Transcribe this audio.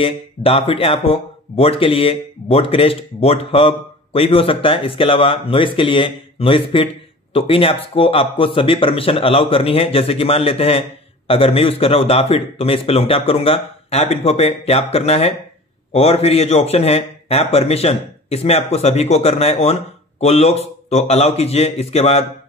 Da Fit app हो, boat के लिए boat crest, boat hub, कोई भी हो सकता है। इसके अलावा नॉइस के लिए नॉइस फिट। तो इन ऐप्स को आपको सभी परमिशन अलाउ करनी है। जैसे कि मान लेते हैं अगर मैं यूज कर रहा हूँ दाफिट तो मैं इस पर लॉन्ग टैप करूंगा, ऐप इन्फो पे टैप करना है और फिर ये जो ऑप्शन है ऐप परमिशन, इसमें आपको सभी को करना है on. Call logs तो अलाउ कीजिए। इसके बाद